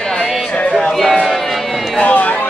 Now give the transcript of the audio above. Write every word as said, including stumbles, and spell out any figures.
Yay.